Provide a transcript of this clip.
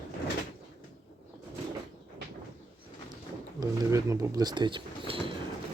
Але не видно, бо блистить.